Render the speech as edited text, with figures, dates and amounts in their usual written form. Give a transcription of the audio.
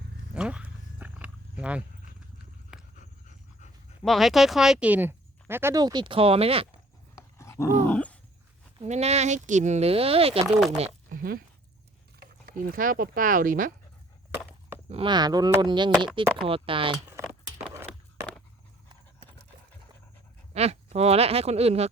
นั่น บอกให้ค่อยๆกิน แล้วกระดูกติดคอไหมเนี่ย ไม่น่าให้กินเลยกระดูกเนี่ย กินข้าวเปล่าๆดีมั้ง หมาลนๆอย่างนี้ติดคอตาย อ่ะ พอแล้วให้คนอื่นเขา